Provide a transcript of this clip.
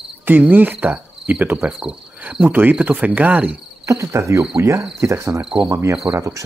«Τη νύχτα», είπε το πεύκο. «Μου το είπε το φεγγάρι». Τότε τα δύο πουλιά κοίταξαν ακόμα μία φορά το